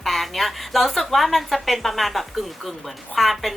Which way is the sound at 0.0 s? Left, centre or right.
Centre.